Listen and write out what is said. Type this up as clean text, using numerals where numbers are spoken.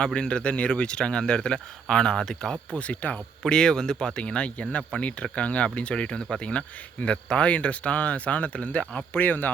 அப்படின்றத நிரூபிச்சிட்டாங்க அந்த இடத்துல. ஆனால் அதுக்கு ஆப்போசிட்டாக அப்படியே வந்து பார்த்தீங்கன்னா என்ன பண்ணிகிட்ருக்காங்க அப்படின்னு சொல்லிட்டு வந்து பார்த்தீங்கன்னா இந்த தாயின்ற ஸ்தானத்துலேருந்து அப்படியே வந்து.